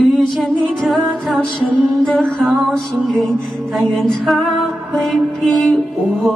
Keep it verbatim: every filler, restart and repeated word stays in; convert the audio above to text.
遇见你的他真的好幸运，但愿他会比我。